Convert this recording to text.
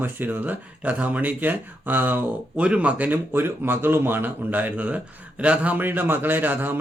താമസിച്ചിരുന്നത്. രാധാമണിക്ക് ഒരു മകനും ഒരു മകളുമാണ് ഉണ്ടായിരുന്നത്. രാധാമണിയുടെ മകളെ